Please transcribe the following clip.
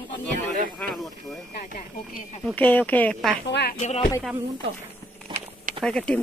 ตอนเย็น ห้ารถเลย จ้าจ้า โอเคค่ะ โอเค โอเค ไป เพราะว่าเดี๋ยวเราไปทำนู่นต่อ ค่อยกระติม